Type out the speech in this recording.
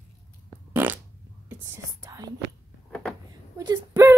It's just tiny. Which is better.